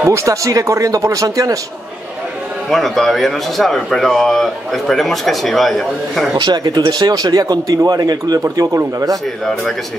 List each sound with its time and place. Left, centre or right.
0.1 s speech: right
2.7 s speech: centre
6.3 s speech: right